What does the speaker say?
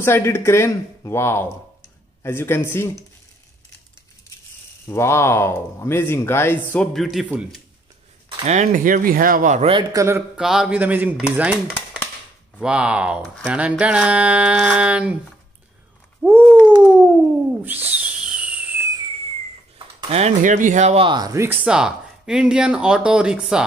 Two-sided crane. Wow. As you can see. Wow. Amazing guys. So beautiful. And here we have a red color car with amazing design. Wow. Dun, dun, dun. Woo. And here we have a rickshaw, Indian auto rickshaw.